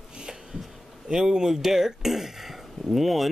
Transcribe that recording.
And we will move Derek 1.